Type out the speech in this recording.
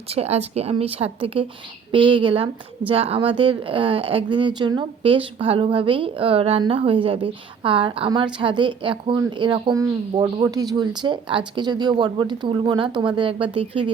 আজকে আমি ছাদ থেকে পেয়ে গেলাম, যা আমাদের একদিনের জন্য বেশ ভালোভাবেই রান্না হয়ে যাবে। আর আমার ছাদে এখন এরকম বটবটি ঝুলছে। আজকে যদিও বটবটি তুলবো না, তোমাদের একবার দেখিয়ে দিলাম।